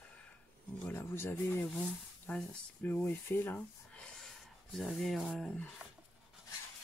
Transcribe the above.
Donc voilà, vous avez, bon, là, le haut est fait là. Vous avez.